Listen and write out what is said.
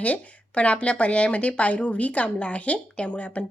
आहे, पण आपल्या पर्यायामध्ये पायरुव्हिक आम्ल आहे, त्यामुळे आपण.